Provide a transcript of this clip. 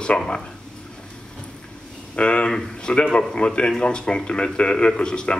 Sammen. Så det var på en måte inngangspunktet mitt til økosystem.